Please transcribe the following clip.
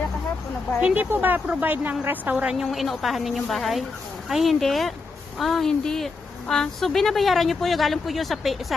Kahapon, nagbayad. Hindi po ba provide ng restaurant yung inuupahan ninyong bahay? Ay, hindi. Ah, hindi. Ah, so binabayaran niyo po yung galing po yun sa